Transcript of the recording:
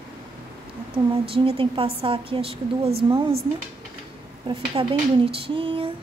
A tomadinha tem que passar aqui, acho que duas mãos, né? Pra ficar bem bonitinha.